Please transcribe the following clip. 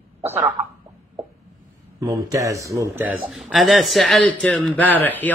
بصراحة. ممتاز ممتاز. أنا سألت امبارح.